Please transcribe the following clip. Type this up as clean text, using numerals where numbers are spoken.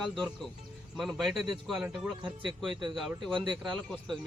దొరకవు. మనం బయట తెచ్చుకోవాలంటే కూడా ఖర్చు ఎక్కువ అవుతుంది కాబట్టి 100 ఎకరాలకు వస్తుంది.